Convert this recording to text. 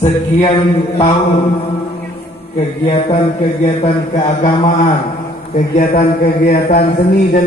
Sekian tahun kegiatan-kegiatan keagamaan, kegiatan-kegiatan seni dan